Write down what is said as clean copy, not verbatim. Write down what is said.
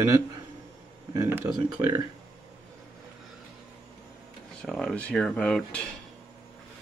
In it, and it doesn't clear. So I was here about